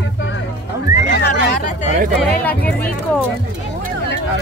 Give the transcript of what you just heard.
Huela, qué rico.